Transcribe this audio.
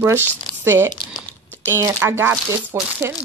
Brush set, and I got this for $10.